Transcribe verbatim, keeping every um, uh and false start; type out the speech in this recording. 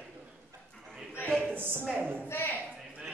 They can smell you.